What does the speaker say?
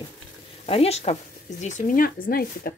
Орешков здесь у меня, знаете, так.